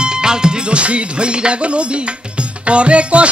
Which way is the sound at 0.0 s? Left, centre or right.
Centre.